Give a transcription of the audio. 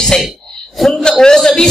है, उनका वो सभी।